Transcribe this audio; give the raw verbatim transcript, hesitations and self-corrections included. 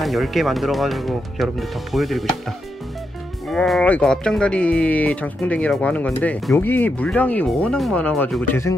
한 열 개 만들어가지고 여러분들 다 보여드리고 싶다. 와, 이거 앞장다리 장수풍뎅이라고 하는 건데 여기 물량이 워낙 많아가지고 제 생각.